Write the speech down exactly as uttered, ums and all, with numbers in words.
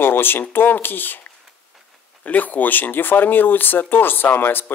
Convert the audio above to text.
Очень тонкий, легко очень деформируется. То же самое с